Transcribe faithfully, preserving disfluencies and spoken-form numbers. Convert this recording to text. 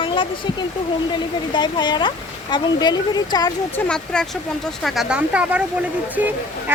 বাংলাদেশে কিন্তু home delivery দেয় ভাইয়ারা এবং ডেলিভারি চার্জ হচ্ছে মাত্র একশো পঞ্চাশ টাকা। দামটা আবারও বলে দিচ্ছি।